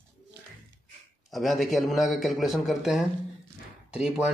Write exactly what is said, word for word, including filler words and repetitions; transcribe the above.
अब यहाँ देखिए, एलुमिना का कैलकुलेशन करते हैं। Three point.